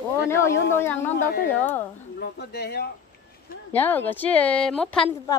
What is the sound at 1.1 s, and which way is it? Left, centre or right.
Speech, left.